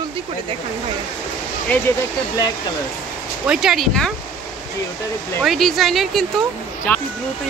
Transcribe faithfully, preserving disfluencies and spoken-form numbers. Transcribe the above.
জলদি করে দেখান ভাইয়া। এই যেটা একটা ব্ল্যাক কালার, ওইটারই না? জি, ওটারই ব্ল্যাক। ওই ডিজাইনের কিন্তু। দ্রুত।